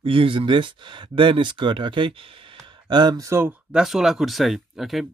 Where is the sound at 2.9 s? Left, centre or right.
Right.